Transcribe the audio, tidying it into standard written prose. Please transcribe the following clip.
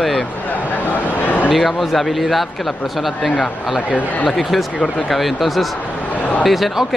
De, digamos, de habilidad que la persona tenga a la que quieres que corte el cabello. Entonces te dicen, ok,